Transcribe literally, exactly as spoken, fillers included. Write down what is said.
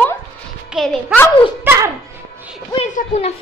Que les va a gustar. Voy a sacar una